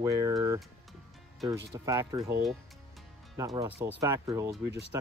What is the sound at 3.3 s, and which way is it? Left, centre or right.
Speech, centre.